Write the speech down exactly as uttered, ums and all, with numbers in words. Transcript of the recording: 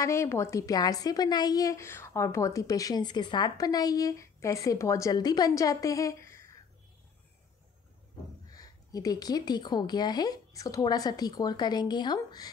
रहे हैं। बहुत ही प्यार से बनाइए और बहुत ही पेशेंस के साथ बनाइए, पैसे बहुत जल्दी बन जाते हैं। ये देखिए ठीक हो गया है। इसको थोड़ा सा ठीक और करेंगे हम।